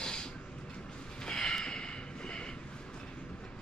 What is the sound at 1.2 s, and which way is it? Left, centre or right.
Snort, centre.